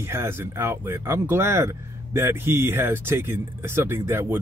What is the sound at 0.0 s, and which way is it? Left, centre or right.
Speech, centre.